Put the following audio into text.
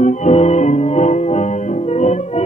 (no speech)